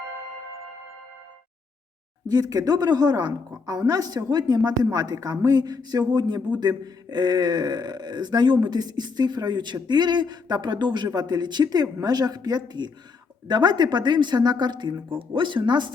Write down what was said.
Дітки, доброго ранку! А у нас сьогодні математика. Ми сьогодні будемо знайомитись із цифрою 4 та продовжувати лічити в межах 5. Давайте подивимося на картинку. Ось у нас